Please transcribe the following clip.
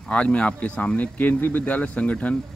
आज मैं आपके सामने केंद्रीय विद्यालय संगठन।